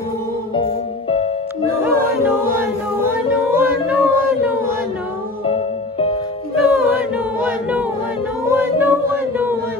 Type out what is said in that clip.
Noah, Noah, Noah, Noah, Noah, Noah, Noah. Noah, Noah, Noah, Noah, Noah, Noah.